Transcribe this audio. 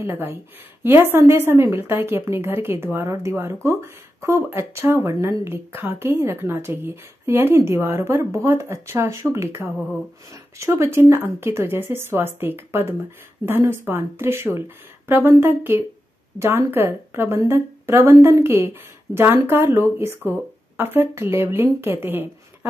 लगाई। यह संदेश हमें मिलता है कि अपने घर के द्वार और दीवारों को खूब अच्छा वर्णन लिखा के रखना चाहिए, यानी दीवारों पर बहुत अच्छा शुभ लिखा हो, शुभ चिन्ह अंकित हो, जैसे स्वास्तिक, पद्म, धनुष बाण, त्रिशूल। प्रबंधन के जानकार लोग इसको अफेक्ट लेवलिंग कहते हैं।